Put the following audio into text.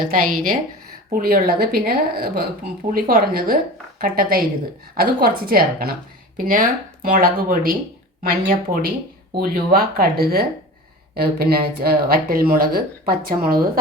തൈര് പുളിയുള്ളത്, പിന്നെ പുളി കുറഞ്ഞത് കട്ട തൈര്, അത് കുറച്ച് ചേർക്കണം. പിന്നെ മുളക് പൊടി, മഞ്ഞൾപ്പൊടി, ഉലുവ, കടുക്, പിന്നെ വറ്റൽമുളക്, പച്ചമുളക്.